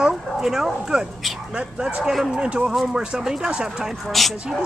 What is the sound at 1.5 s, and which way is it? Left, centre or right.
Speech, right.